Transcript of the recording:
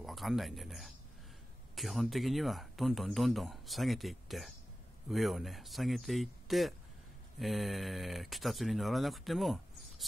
わかんないんでね、基本的にはどんどんどんどん下げていって、上をね下げていって、脚立に乗らなくても。